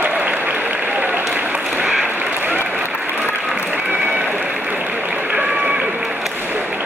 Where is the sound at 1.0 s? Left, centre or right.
Right.